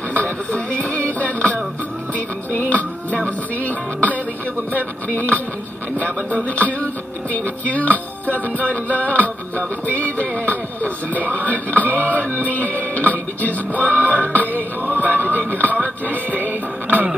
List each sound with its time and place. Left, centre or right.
0.1 s music: left
6.4 s music: left
12.4 s speech: left
13.7 s music: left
14.8 s a sound: right
15.1 s a sound: left